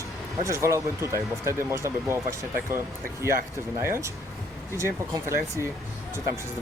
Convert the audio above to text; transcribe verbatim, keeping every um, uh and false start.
Chociaż wolałbym tutaj, bo wtedy można by było właśnie tako, taki jacht wynająć i dzień po konferencji, czy tam przez